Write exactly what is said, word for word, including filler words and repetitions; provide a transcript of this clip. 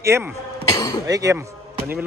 M X M ตอนนี้เป็น